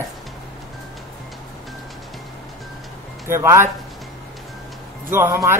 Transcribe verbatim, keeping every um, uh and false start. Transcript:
के बाद जो हमारे।